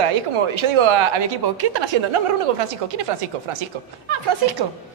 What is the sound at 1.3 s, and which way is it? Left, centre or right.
Speech, right.